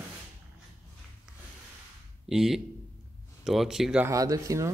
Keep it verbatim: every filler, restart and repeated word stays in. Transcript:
E tô aqui agarrado aqui no...